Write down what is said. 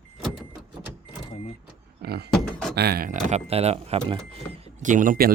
ปล่อยมือ นะครับ ได้แล้วครับนะ จริงมันต้องเปลี่ยน